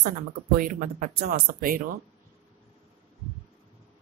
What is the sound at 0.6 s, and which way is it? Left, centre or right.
Speech, right.